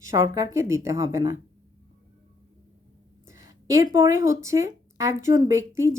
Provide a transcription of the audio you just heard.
সরকারকে দিতে হবে না। এরপরে হচ্ছে একজন ব্যক্তি।